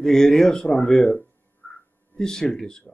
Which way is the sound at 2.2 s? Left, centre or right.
Centre.